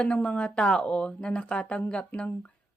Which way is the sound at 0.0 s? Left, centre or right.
Centre.